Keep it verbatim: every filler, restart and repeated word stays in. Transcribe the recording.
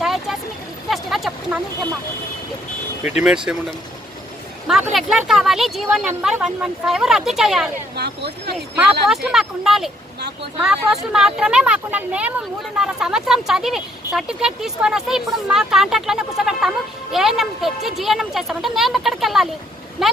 దయచేసి మీకు రిక్వెస్ట్గా చెప్తున్నాను ఇదే మా మీ డిమాండ్స్ ఏముండవు? మాకు రెగ్యులర్ కావాలి. G O number one one five రద్దు చేయాలి. మా పోస్టులు మాకు ఉండాలి. మా పోస్టులు మాత్రమే మాకు ఉండాలి. మేము మూడున్నర సంవత్సరం చదివి సర్టిఫికేట్ తీసుకొని వస్తే ఇప్పుడు మా కాంట్రాక్ట్లోనే కూర్చోబెడతాము. ఏఎన్ఎం తెచ్చి జిఎన్ఎం చేస్తామంటే మేము ఎక్కడికి వెళ్ళాలి? మేము.